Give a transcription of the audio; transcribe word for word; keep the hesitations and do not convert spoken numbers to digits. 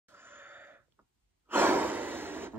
(no speech)